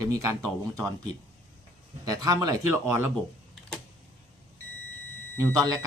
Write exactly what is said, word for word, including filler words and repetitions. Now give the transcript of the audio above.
จะมีการต่อวงจรผิด แต่ถ้าเมื่อไหร่ที่เรา on ระบบ neutral และ